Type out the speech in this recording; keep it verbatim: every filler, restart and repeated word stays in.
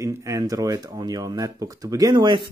In Android on your netbook to begin with.